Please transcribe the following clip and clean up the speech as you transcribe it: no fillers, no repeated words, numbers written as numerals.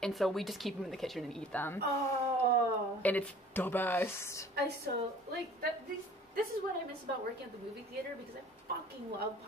And so we just keep them in the kitchen and eat them. Oh. And it's the best. I so like that. This is what I miss about working at the movie theater, because I fucking love